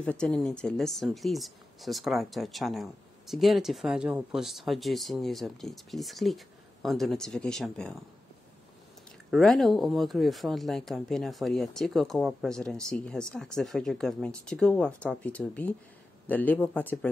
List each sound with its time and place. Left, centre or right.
0.0 s speech: centre
9.3 s speech: centre